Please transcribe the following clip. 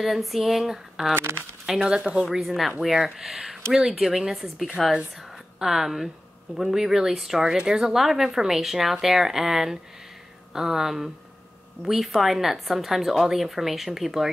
In seeing. I know that the whole reason that we're really doing this is because when we really started, there's a lot of information out there, and we find that sometimes all the information people are